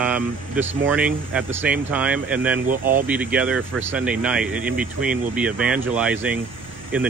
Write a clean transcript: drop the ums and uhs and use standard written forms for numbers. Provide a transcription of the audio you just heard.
this morning at the same time, and then we'll all be together for Sunday night. And in between, we'll be evangelizing in the